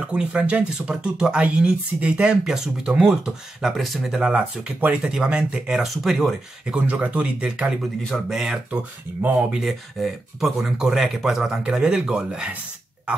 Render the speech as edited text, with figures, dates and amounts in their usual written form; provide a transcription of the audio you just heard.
Alcuni frangenti, soprattutto agli inizi dei tempi, ha subito molto la pressione della Lazio, che qualitativamente era superiore e con giocatori del calibro di Luis Alberto, Immobile, poi con un Correa che poi ha trovato anche la via del gol, ha